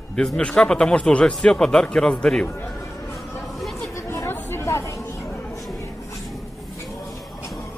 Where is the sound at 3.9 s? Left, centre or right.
Left.